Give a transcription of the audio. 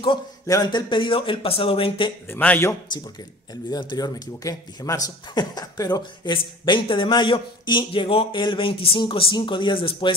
Levanté el pedido el pasado 20 de mayo, sí, porque el video anterior me equivoqué, dije marzo, pero es 20 de mayo y llegó el 25, 5 días después.